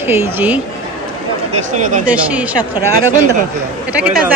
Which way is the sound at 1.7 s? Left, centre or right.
Right.